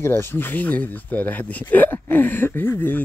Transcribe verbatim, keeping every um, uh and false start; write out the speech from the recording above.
Igraš, vidi, vidi šta radi. Vidi, vidi.